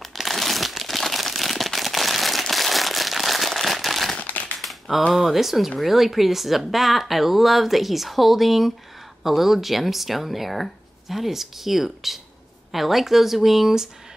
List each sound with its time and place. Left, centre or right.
0.0 s crumpling: centre
4.2 s crushing: left
4.6 s a sound: centre
5.1 s speech: centre